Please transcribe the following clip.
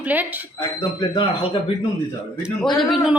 Plate. একদম plate দাও, আর হালকা বিট নুন দিতে হবে, বিট নুন। ওই যে বিট নুন।